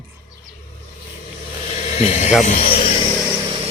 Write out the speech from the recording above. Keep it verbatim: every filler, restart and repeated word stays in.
นี่นะครับ